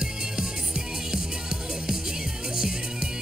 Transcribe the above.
(no speech)